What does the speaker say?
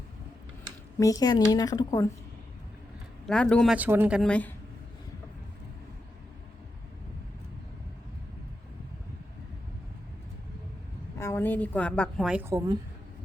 มีแค่นี้นะคะทุกคน แล้วดูมาชนกันไหม เอาอันนี้ดีกว่าบักหอยขม